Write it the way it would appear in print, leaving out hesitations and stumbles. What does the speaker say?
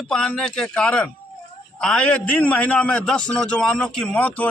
पहनने के कारण आए दिन महीना में 10 नौजवानों की मौत हो।